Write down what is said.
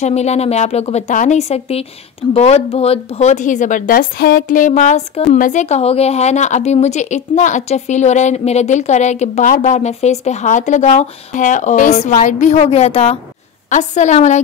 मिला ना, मैं आप लोगों को बता नहीं सकती। बहुत बहुत बहुत ही ज़बरदस्त है क्ले मास्क, मज़े का हो गया है ना। अभी मुझे इतना अच्छा फील हो रहा है, मेरा दिल कर रहा है कि बार बार मैं फेस पे हाथ लगाऊं है और फेस वाइट भी हो गया था। अस्सलाम।